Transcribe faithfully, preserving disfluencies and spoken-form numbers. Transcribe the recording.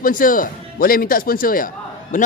Sponsor. Boleh minta sponsor ya. Benar.